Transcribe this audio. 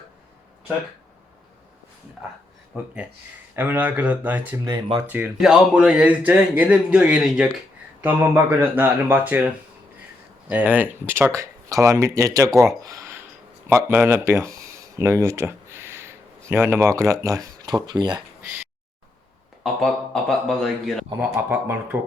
Çak. Ah, bak ne. Hemen arkadaşlar şimdi başlayalım. Bir abone gelirse yeni video gelecek. Tamam arkadaşlar, hadi başlayalım. Evet, bıçak kalan bitecek o. Bak böyle yapıyor. Ne yiyorsun? Yani arkadaşlar çok güzel. Apartmana gir. Ama apartmanı çok.